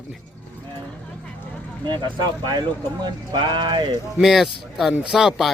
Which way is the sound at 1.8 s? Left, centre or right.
Right.